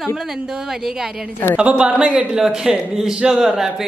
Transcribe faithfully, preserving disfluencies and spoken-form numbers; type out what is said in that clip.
നമ്മൾ എന്തോ വലിയ കാര്യമാണ്. അപ്പൊ പറഞ്ഞ കേട്ടില്ല. ഓക്കെ, മീഷോ എന്ന് പറഞ്ഞ ആപ്പ്.